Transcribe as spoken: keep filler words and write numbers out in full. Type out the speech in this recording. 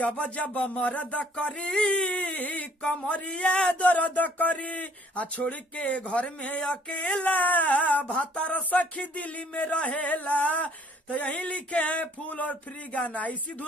जब जब मरद करी कमरिया दर्द करी, आ छोड़ के घर में अकेला भातार सखी दिल्ली में रहेला। तो यही लिखे हैं फूल और फ्री गाना इसी धुन।